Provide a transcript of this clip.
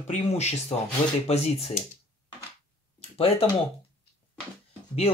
Преимуществом в этой позиции. Поэтому белые